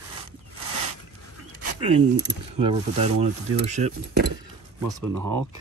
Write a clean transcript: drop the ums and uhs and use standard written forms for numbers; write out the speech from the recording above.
And whoever put that on at the dealership must have been the Hulk.